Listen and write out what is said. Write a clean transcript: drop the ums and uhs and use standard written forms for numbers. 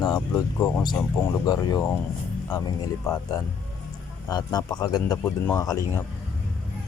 Na-upload ko kung saan pong lugar yung aming nilipatan. At napakaganda po dun, mga kalingap.